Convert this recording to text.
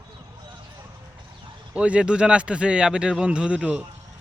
ওই যে দুজন আসতেছে, আবিরের বন্ধু দুটো।